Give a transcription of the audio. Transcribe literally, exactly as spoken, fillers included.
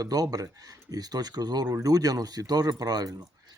Добре, і з точки зору людяності теж правильно.